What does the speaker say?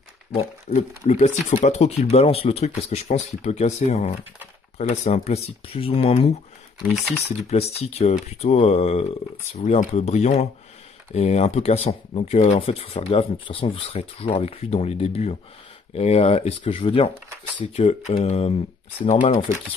Bon, le plastique, faut pas trop qu'il balance le truc parce que je pense qu'il peut casser, hein. Après là, c'est un plastique plus ou moins mou. Mais ici, c'est du plastique plutôt, si vous voulez, un peu brillant, hein, et un peu cassant. Donc en fait, il faut faire gaffe, mais de toute façon, vous serez toujours avec lui dans les débuts, hein. Et ce que je veux dire, c'est que c'est normal en fait qu'il